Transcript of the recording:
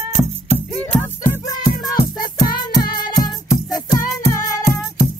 Y los enfermos se sanarán, se sanarán.